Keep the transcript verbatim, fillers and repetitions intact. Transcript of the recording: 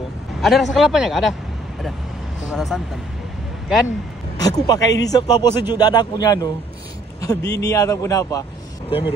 Ada rasa kelapanya kah? Ada. Ada. Rasa santan. Kan? Aku pakai ini sebab terlampau sejuk, dah ada aku punya anu. Beanie ataupun apa.